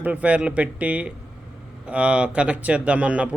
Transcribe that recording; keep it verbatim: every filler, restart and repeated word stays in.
యాంప్లిఫైర్లు పెట్టి కనెక్ట్ చేద్దామన్నప్పుడు.